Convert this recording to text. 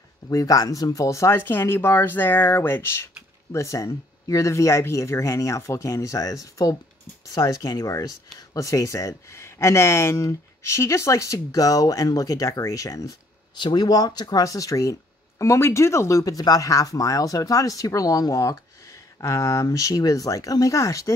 We've gotten some full-size candy bars there, which, listen, you're the VIP if you're handing out full-size candy bars. Let's face it. And then she just likes to go and look at decorations. So we walked across the street. And when we do the loop, it's about half mile, so it's not a super long walk. She was like, oh my gosh, this.